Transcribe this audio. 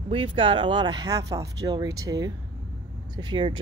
We've got a lot of half off jewelry too. So if you're